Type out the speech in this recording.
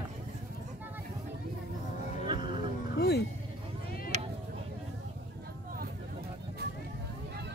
Uy.